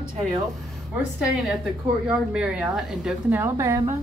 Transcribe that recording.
Hotel. We're staying at the Courtyard Marriott in Dothan, Alabama.